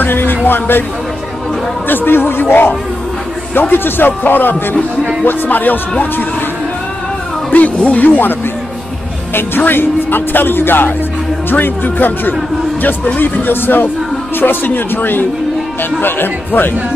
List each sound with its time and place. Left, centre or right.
0.0 s music: left
0.5 s speech: left
1.9 s speech: left
7.5 s speech: left